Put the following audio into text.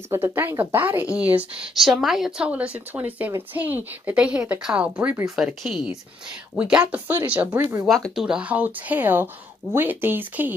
But the thing about it is, Shamaiya told us in 2017 that they had to call Bree Bree for the keys. We got the footage of Bree Bree walking through the hotel with these keys.